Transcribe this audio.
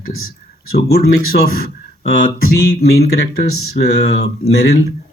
So good mix of three main characters, Meryl,